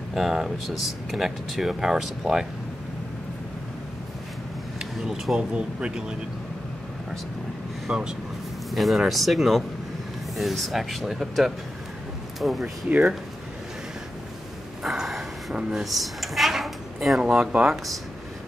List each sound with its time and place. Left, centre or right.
0.1 s speech: centre
4.9 s speech: centre
5.5 s speech: right
7.9 s speech: centre
8.7 s speech: centre
14.8 s a sound: centre
15.7 s speech: centre
17.2 s speech: centre